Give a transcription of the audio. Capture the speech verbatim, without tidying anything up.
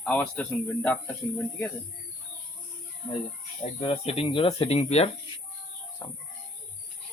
আওয়াজটা শুনবেন, ডাকটা শুনবেন, ঠিক আছে? এই যে এক জোড়া সেটিং জোড়া, সেটিং পেয়ার।